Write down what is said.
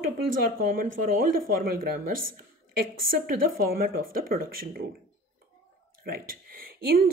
Tuples are common for all the formal grammars except the format of the production rule. Right. In